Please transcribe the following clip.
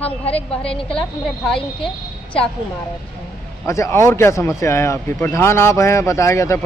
हम घरे के बाहर निकला तो हमारे भाई के चाकू मारत हैं। अच्छा, और क्या समस्या है आपकी? प्रधान आप हैं, बताया गया था।